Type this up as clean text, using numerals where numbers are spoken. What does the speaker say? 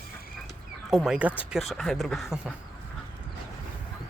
Oh my god, pierwsza, druga.